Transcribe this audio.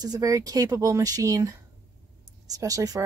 This is a very capable machine, especially for